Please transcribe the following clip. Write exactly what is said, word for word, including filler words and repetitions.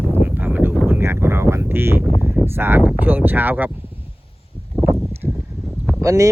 พามาดูผลงานของเราวันที่สามครับช่วงเช้าครับ วันนี้